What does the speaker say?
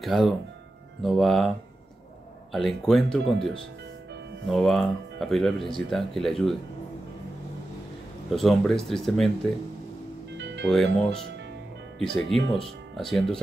No va al encuentro con Dios, no va a pedirle a la Virgencita que le ayude. Los hombres, tristemente, podemos y seguimos haciendo.